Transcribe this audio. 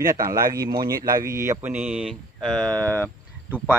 Binatang lari, monyet lari, apa ni, tupai.